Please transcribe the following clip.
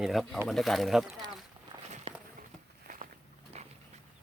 นี่นะครับเอาบรรยากาศเลยนะครับ